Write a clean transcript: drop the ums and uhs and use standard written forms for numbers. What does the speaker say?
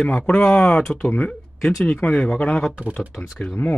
まあ、これはちょっと現地に行くまでわからなかったことだったんですけれども、